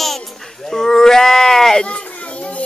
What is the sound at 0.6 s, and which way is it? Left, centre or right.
Bleat, centre.